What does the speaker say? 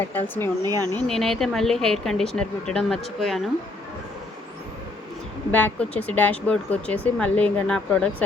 పెట్టాల్సినవి ఉన్నాయా అని. నేనైతే మళ్ళీ హెయిర్ కండిషనర్ పెట్టడం మర్చిపోయాను. బ్యాక్ వచ్చేసి డాష్ బోర్డ్కి వచ్చేసి మళ్ళీ ఇంకా నా ప్రొడక్ట్స్.